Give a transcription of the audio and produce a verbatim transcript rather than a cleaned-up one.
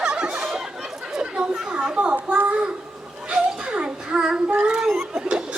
น้องสาวบอกว่า ให้ผ่านทางได้